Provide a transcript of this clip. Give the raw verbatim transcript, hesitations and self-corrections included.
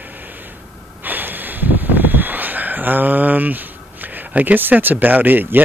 Um, I guess that's about it. Yeah.